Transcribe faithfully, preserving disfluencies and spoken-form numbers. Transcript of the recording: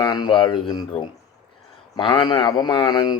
வாழுகின்றோம். மான அவமானங்கள்.